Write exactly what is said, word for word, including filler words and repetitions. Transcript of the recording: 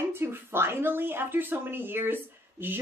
To finally, after so many years,